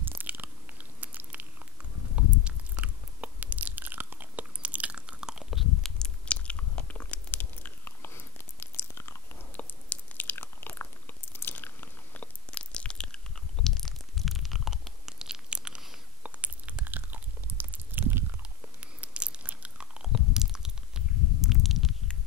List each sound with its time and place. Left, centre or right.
0.0 s biting: right; by 9.4 s left
9.5 s biting: left; by 18.2 s right
18.4 s chewing: centre